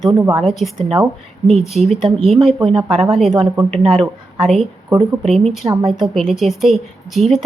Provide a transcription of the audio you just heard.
నువ్వు ఆలోచిస్తున్నావు. నీ జీవితం ఏమైపోయినా పర్వాలేదు అనుకుంటున్నారు. అరే, కొడుకు ప్రేమించిన అమ్మాయితో పెళ్లి చేస్తే జీవితం.